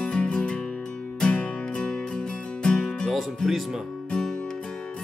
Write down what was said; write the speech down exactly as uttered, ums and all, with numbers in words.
Zoals een prisma.